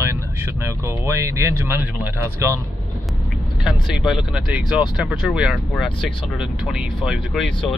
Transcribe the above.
Should now go away. The engine management light has gone. I can see by looking at the exhaust temperature we're at 625 degrees, so it